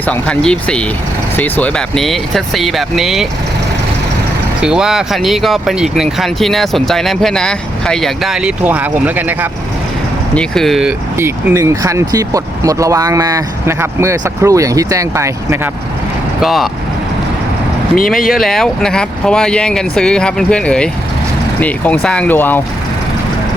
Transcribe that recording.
2024 สีสวยแบบนี้ชัดซีแบบนี้ ถือว่าคันนี้ก็เป็นอีกหนึ่งคันที่น่าสนใจนะเพื่อนนะ ใครอยากได้รีบโทรหาผมแล้วกันนะครับ นี่คืออีกหนึ่งคันที่ปลดหมดระวางมานะครับ เมื่อสักครู่อย่างที่แจ้งไปนะครับ ก็ มีไม่เยอะแล้วนะครับ เพราะว่าแย่งกันซื้อครับเพื่อนๆเอ๋ย นี่โครงสร้างดูเอา